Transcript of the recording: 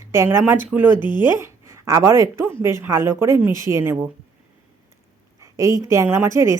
ট্যাংরা মাছগুলো দিয়ে আবারও একটু বেশ ভালো করে মিশিয়ে নেব। এই ট্যাংরা মাছের।